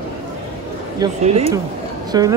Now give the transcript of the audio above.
Yok, Söyleyeyim. Söyle.